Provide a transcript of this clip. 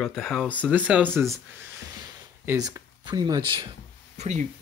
About the house. So this house is pretty much pretty.